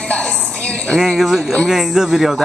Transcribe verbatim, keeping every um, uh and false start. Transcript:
I'm getting good, I'm getting good videos.